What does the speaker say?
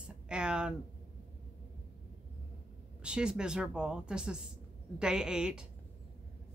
And she's miserable. This is day 8.